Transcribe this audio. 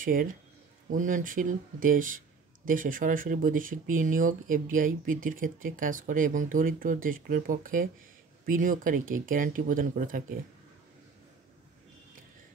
উন্নয়নশীল দেশে সরাসরি বৈদেশিক বিনিয়োগ এফডিআই বৃদ্ধির ক্ষেত্রে কাজ করে এবং দরিদ্র দেশগুলোর পক্ষে বিনিয়োগকারীকে গ্যারান্টি প্রদান করে থাকে।